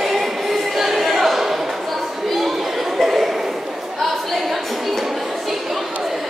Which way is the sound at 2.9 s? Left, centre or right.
Centre.